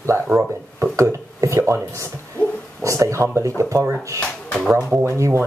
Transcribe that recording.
Like Robin, but good if you're honest. Stay humble, eat your porridge, and rumble when you want.